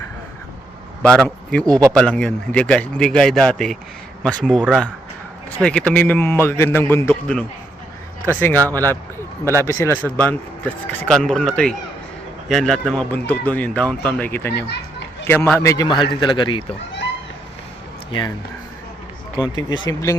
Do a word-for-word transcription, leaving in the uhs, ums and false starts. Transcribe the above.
Parang yung upa pa lang yun. Hindi gaya, hindi gaya dati, mas mura. Tapos makikita mo yung may magagandang bundok dun, oh. Kasi nga, malapit, malapit sila sa ban, kasi Canmore na to eh. Yan, lahat ng mga bundok doon, yung downtown, makikita nyo. Kaya ma- medyo mahal din talaga rito. Yan. Konting, yung simpleng.